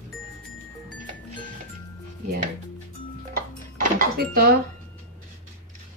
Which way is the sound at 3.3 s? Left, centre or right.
Right.